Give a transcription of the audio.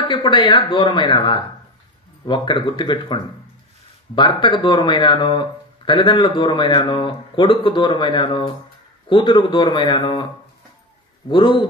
ఎప్పుడైనా దూరమైనావా? ఒక్కటి గుర్తుపెట్టుకోండి, భర్తకు దూరమైనాను, తల్లిదండ్రులకు దూరమైనాను, కొడుకు దూరమైనాను, కూతురుకు దూరమైనాను, గురువు.